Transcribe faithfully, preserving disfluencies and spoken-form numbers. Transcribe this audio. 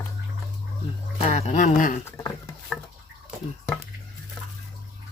อืมตาก็งามงามๆอืม